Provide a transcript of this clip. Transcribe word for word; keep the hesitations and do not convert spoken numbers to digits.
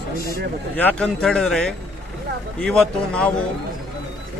ಯಾಕಂತ ಹೇಳಿದ್ರೆ ಇವತ್ತು ನಾವು.